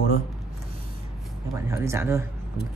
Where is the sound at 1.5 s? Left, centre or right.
Centre.